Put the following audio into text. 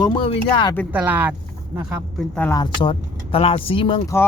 หัวเมืองวิทยาเป็นตลาดนะครับ เป็นตลาดสด ตลาดสีเมืองทอง